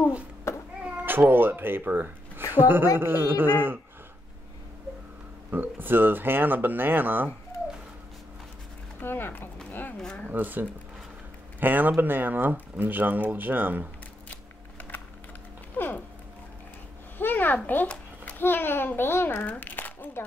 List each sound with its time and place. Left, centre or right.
1.0 s speech: right
5.5 s speech: right
9.0 s speech: left
9.7 s a sound: left
9.9 s speech: centre
10.3 s speech: right
14.3 s a sound: left
17.2 s a sound: left
18.4 s a child's voice: left